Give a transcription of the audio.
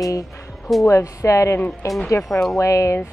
Who have said in different ways.